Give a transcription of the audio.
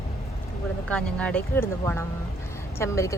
ഇവിടുന്ന് കാഞ്ഞങ്ങാടേക്ക് ഇവിടുന്ന് പോകണം. ചെമ്പരിക്ക.